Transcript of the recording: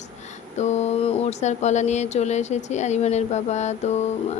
তো ওটস আর কলা নিয়ে চলে এসেছি। আর ইভানের বাবা তো।